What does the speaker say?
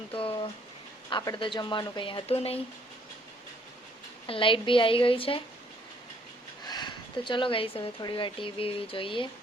તો આપણે તો જમવાનું કંઈ હતું નહીં. લાઇટ બી આવી ગઈ છે. તો ચલો ગાઈસ, હવે થોડી વાર ટીવી જોઈએ.